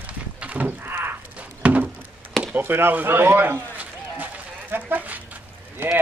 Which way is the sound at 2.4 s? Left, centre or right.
Right.